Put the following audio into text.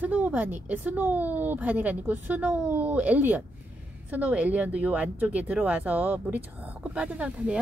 스노우바니가 아니고 스노우 엘리언. 스노우 엘리언도 요 안쪽에 들어와서 물이 조금 빠진 상태네요.